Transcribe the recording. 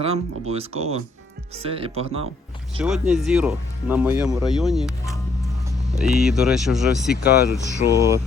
Обов'язково. Все, я погнав. Сьогодні зіро на моєму районі. І, до речі, вже всі кажуть, що